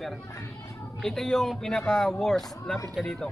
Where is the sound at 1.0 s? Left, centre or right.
Centre.